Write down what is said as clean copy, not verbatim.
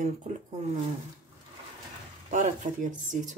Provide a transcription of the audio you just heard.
نقول لكم الطريقة ديال الزيتون.